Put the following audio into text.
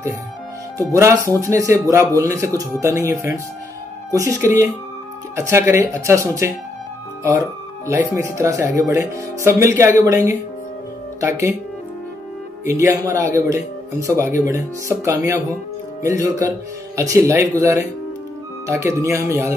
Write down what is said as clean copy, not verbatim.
हैं। तो बुरा सोचने से, बुरा बोलने से कुछ होता नहीं है फ्रेंड्स। कोशिश करिए कि अच्छा करें, अच्छा सोचें और लाइफ में इसी तरह से आगे बढ़े। सब मिलके आगे बढ़ेंगे ताकि इंडिया हमारा आगे बढ़े, हम सब आगे बढ़े, सब कामयाब हो, मिलजुल कर अच्छी लाइफ गुजारें ताकि दुनिया हमें याद।